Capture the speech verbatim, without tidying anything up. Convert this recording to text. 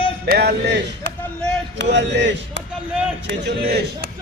বিয়াল্লিশ, তেতাল্লিশ, চুয়াল্লিশ, পঁয়তাল্লিশ, ছেচল্লিশ।